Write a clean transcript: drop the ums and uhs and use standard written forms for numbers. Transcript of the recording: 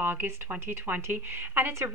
August 2020, and it's a